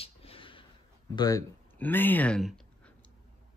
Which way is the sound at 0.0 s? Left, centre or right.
Centre.